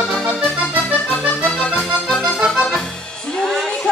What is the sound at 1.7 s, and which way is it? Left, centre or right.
Accordion, centre.